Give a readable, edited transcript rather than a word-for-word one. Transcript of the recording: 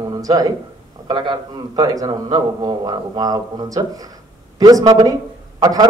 हुनुहुन्छ है, कलाकार त एकजना हुनुहुन्न, उहाँ हुनुहुन्छ। त्यसमा पनि 18।